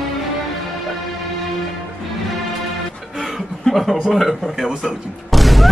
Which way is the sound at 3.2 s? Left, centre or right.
Centre.